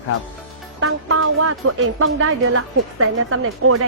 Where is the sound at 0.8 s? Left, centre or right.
Right.